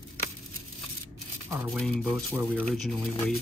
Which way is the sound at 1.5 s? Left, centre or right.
Centre.